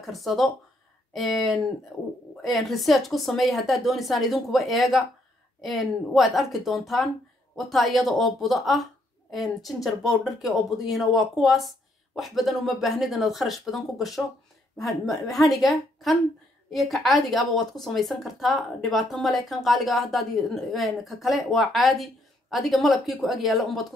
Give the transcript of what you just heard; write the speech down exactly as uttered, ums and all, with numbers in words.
Karsado, research ku sameeya haddaad doonaysaan, idinkuba eega, waad arki doontaan. Wataa iyada oo budo ah, ginger powderkii oo budihiina waa kuwaas. Wax badan uma baahnid inaad kharash badan ku gasho. Honeyga kan iyo ka caadiga aba waad ku samaysan kartaa, dhibaato male. Kan qaaliga ah haddaad, ka kale waa caadi, adiga malabkii ku ag yaalla unbaad.